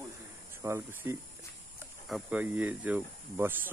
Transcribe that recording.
Sualkuchi आपका ये जो बस।